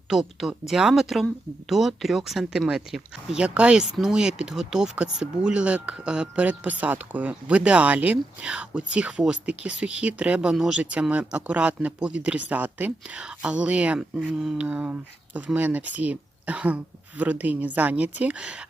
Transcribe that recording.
Тобто діаметром до 3 см. Яка існує підготовка цибулек перед посадкою? В ідеалі оці хвостики сухі треба ножицями акуратно повідрізати, але в мене всі в родині зайняті.